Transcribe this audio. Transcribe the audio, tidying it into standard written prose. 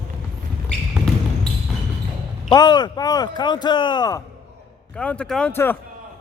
파울, 파울, 카운트. 카운트, 카운트.